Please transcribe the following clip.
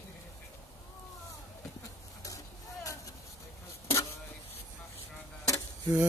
Yeah.